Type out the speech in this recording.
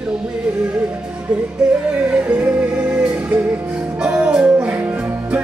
Away. Oh.